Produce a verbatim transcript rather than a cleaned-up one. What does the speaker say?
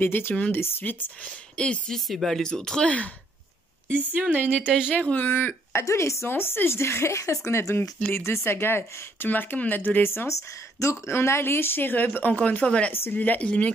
B D qui ont des suites. Et ici, c'est bah, les autres. Ici, on a une étagère euh, adolescence, je dirais, parce qu'on a donc les deux sagas qui ont marqué mon adolescence. Donc, on a les Cherub, encore une fois, voilà, celui-là, il est mis.